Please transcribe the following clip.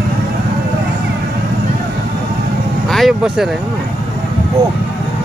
Ayo, Boss, sir, eh. Oh.